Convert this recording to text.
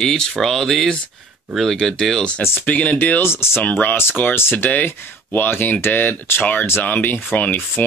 Each for all these. Really good deals. And speaking of deals, some raw scores today. Walking Dead Charred Zombie for only